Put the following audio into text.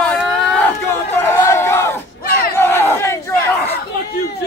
Let go, let go! Let go! Dangerous! Fuck you,